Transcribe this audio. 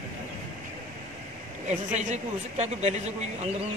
तो एसएसआई से कोई हो सकता है कि पहले से कोई अंदरूनी।